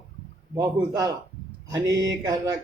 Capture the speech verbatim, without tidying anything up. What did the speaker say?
బహుతర అనేక.